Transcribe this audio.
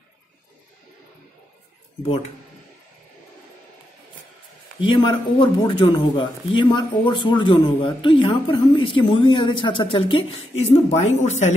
Boat, ये हमारा over boat zone होगा, ये हमारा over sold zone होगा। तो यहाँ पर हम इसके मूविंग एवरेज साथ साथ चल के इसमें बाइंग और सेलिंग।